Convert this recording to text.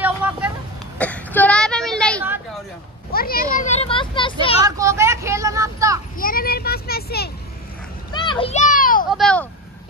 चौराहे पे मिल रही। और ये रहे मेरे पास पैसे। हो गया खेलना आता। ये रहे मेरे पास पैसे। भैया। ओ बे।